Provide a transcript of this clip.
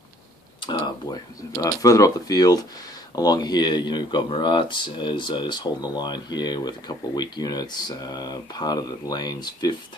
Boy, further up the field, along here, you know, you've got Murat is just holding the line here with a couple of weak units. Part of the lane's 5th.